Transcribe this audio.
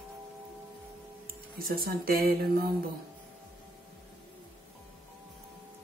Et ça sent tellement bon.